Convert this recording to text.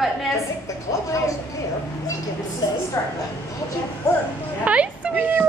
Button is. To make the clubhouse appear, we can This is the start button. Magic work. Hi, sweetie.